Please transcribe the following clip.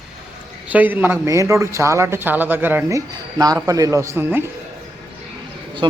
So ఇది మనకు main రోడ్డుకి చాలా అంటే చాలా దగ్గర అండి, నారపల్లిలో వస్తుంది. సో